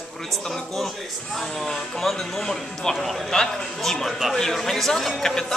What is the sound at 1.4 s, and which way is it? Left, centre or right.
A man's voice, centre.